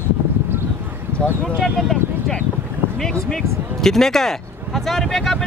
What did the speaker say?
Fruit chaat बनता, fruit chaat mix mix. कितने का है? 1000 रुपए का।